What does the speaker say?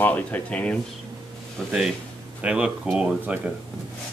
Motley titaniums, but they look cool. It's like a